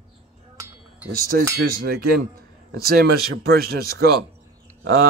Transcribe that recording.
The Steez piston again, and see how much compression it's got.